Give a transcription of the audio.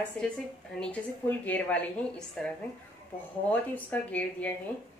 नीचे से फुल घेर वाले हैं इस तरह से, बहुत ही उसका घेर दिया है।